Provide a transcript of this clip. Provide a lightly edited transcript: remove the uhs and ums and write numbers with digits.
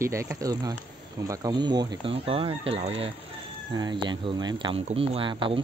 Chỉ để cắt ươm thôi. Còn bà con muốn mua thì có cái loại vàng hường mà em trồng cũng qua 3-4.